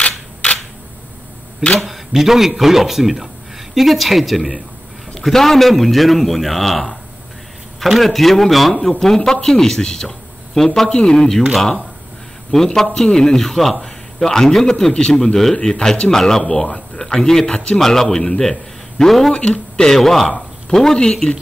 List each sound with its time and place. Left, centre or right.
0.0 s camera: left
1.8 s a man's voice: centre
12.4 s a man's voice: centre